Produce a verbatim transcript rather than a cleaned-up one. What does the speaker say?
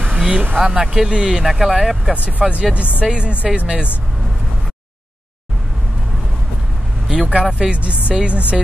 E ah, naquele, naquela época se fazia de seis em seis meses. E o cara fez de seis em seis.